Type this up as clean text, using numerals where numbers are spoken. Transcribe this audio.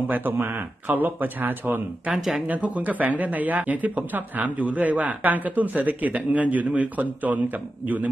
ไปตรงมาเคารพประชาชน การแจกเงินพวกคุณก็แฝงด้วยนัยยะ อย่างที่ผมชอบถามอยู่เรื่อยว่าการกระตุ้นเศรษฐกิจเงินอยู่ในมือคนจนกับอยู่ใน